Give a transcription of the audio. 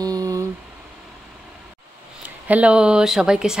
Hello সবাইকে।